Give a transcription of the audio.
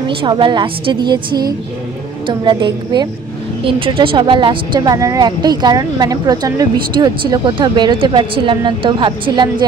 আমি সবার লাস্টে দিয়েছি, তোমরা দেখবে। ইন্ট্রোটা সবার লাস্টে বানানোর একটাই কারণ, মানে প্রচণ্ড বৃষ্টি হচ্ছিল, কোথাও বেরোতে পারছিলাম না, তো ভাবছিলাম যে।